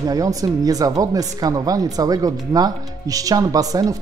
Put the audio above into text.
Zapewniającym niezawodne skanowanie całego dna i ścian basenów.